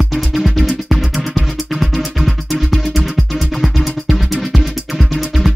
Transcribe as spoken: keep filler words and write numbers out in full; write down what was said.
(no speech)